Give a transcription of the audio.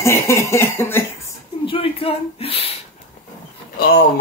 Joy-Con. Oh.